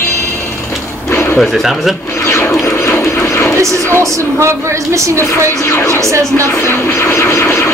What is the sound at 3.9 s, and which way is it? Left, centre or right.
A woman's voice, right.